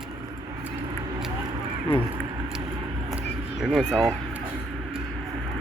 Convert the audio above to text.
ไดโนเสาร์